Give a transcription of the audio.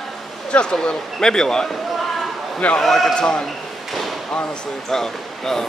Just a little. Maybe a lot. No, like a ton. Honestly. Uh-oh. Uh-oh.